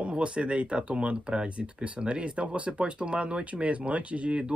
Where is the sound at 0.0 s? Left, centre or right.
Right.